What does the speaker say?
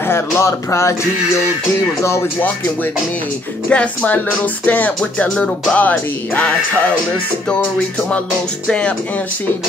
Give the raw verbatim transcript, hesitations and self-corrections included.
I had a lot of pride. G O D was always walking with me. That's my little stamp with that little body. I tell this story to my little stamp and she